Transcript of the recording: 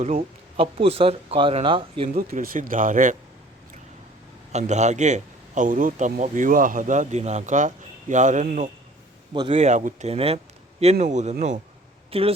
Appu sir ಕಾರಣ ಎಂದು ತಿಳಿಸಿದ್ದಾರೆ. ಅಂದಹಾಗೆ ಅವರು ತಮ್ಮ ವಿವಾಹದ ದಿನಾಂಕ, ಯಾರನ್ನು ಮದುವೆಯಾಗುತ್ತೇನೆ ಎನ್ನುವುದನ್ನು.